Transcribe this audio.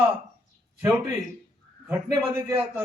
शेवटी घटनेमध्ये जे.